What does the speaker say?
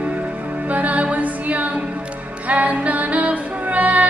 But I was young and unafraid.